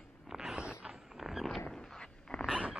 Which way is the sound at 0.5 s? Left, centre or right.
Right.